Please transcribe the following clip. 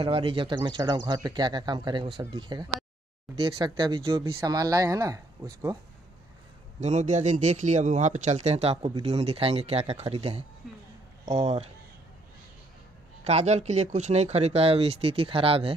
जब तक मैं चढ़ा हूँ घर पे क्या क्या काम करेंगे वो सब दिखेगा। देख सकते हैं अभी जो भी सामान लाए हैं ना उसको दोनों दिया दिन देख लिए। अभी वहाँ पे चलते हैं तो आपको वीडियो में दिखाएंगे क्या क्या खरीदे हैं। और काजल के लिए कुछ नहीं खरीद पाया, अभी स्थिति ख़राब है।